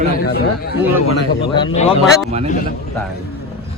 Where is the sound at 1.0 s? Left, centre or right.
Left.